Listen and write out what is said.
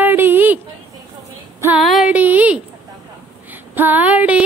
Party. Party. Party.